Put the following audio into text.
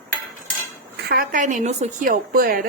ขาไก่นี่หนูสิเคี่ยวเปื่อยเด้